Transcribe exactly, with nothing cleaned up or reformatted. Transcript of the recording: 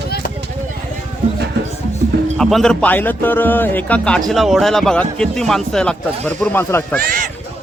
आपण जर पाहिलं तर एका काठीला ओढायला बघा किती माणसं लागतात, भरपूर माणसं लागतात.